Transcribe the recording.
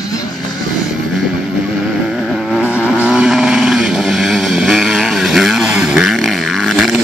(no speech)